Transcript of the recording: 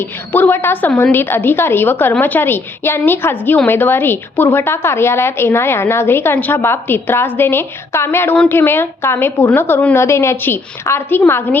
पुरवठा संबंधित अधिकारी व कर्मचारी यांनी खाजगी उमेदवारी पुरवठा कार्यालयात येणाऱ्या नागरिकांच्या बाबतीत त्रास देणे, कामे अडवून ठेवणे, कामे पूर्ण करून न देण्याची आर्थिक मागणी.